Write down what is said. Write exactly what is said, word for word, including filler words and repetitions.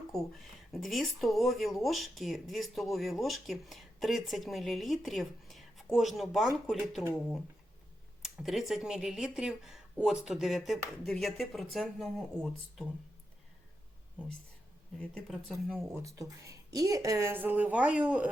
дві столові ложки, дві столові ложки тридцять мілілітрів в кожну банку літрову. тридцять мілілітрів оцту, дев'яти відсотків оцту. Ось, дев'яти відсотків оцту. І е, заливаю.